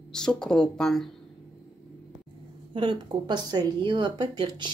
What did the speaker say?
с укропом. Рыбку посолила, поперчила.